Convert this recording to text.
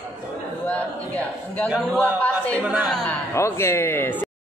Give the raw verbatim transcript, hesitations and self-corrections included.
Dua, tiga. Gang dua pasti menang. Oke.